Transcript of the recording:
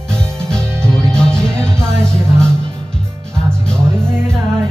우린 거짓말지만 아직 어린아이.